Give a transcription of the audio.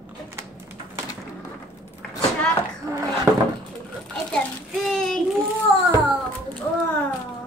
Chocolate. It's a big. Whoa. Whoa.